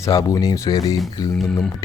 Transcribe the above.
സാബുവിനെയും ശ്വേതയും നിന്നും.